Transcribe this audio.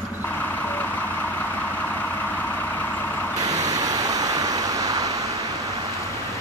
(no speech)